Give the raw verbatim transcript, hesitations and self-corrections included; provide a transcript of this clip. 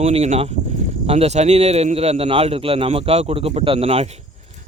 தூங்குனீங்கன்னா அந்த சனி ஞாயிறு என்கிற அந்த நாள் இருக்குல்ல, நமக்காக கொடுக்கப்பட்ட அந்த நாள்.